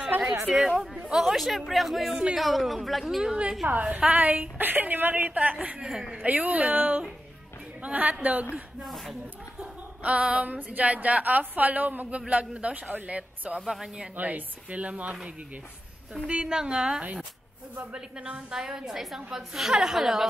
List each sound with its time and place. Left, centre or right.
0.5 s speech: centre
3.3 s speech: centre
3.6 s a woman's voice: right
5.9 s a woman's voice: centre
6.1 s a woman's voice: right
8.8 s speech: centre
9.6 s speech: right
13.7 s speech: centre
14.1 s speech: right
16.3 s a woman's voice: centre